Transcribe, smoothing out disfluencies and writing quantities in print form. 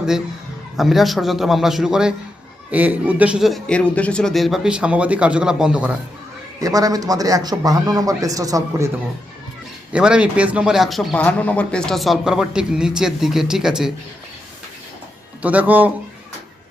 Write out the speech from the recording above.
মিরাট ষড়যন্ত্র মামলা শুরু করে। এর উদ্দেশ্য ছিল দেশব্যাপী সাম্যবাদী কার্যকলাপ বন্ধ করা। এবার আমি তোমাদের 152 নম্বর পেজটা সলভ করিয়ে দেবো। এবার আমি পেজ নম্বর 152 নম্বর পেজটা সলভ করাবো, ঠিক নিচের দিকে, ঠিক আছে? তো দেখো।